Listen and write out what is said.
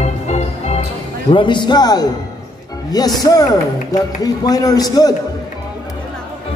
Ramiscal. Yes, sir. The three-pointer is good.